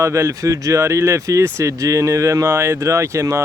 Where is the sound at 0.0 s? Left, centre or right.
Right.